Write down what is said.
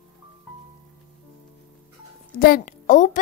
Then open.